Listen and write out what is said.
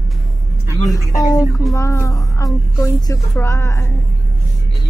Oh, come on. I'm going to cry.